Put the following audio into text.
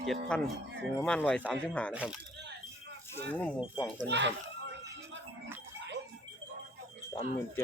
37,000สูงประมาณ135นะครับ เบิ่งมุมหัวกว้างเพิ่นนะครับ37,000